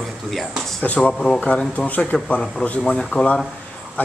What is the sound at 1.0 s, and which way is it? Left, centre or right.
Speech, centre.